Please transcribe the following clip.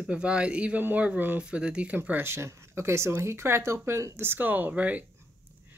To provide even more room for the decompression. Okay, so when he cracked open the skull, right?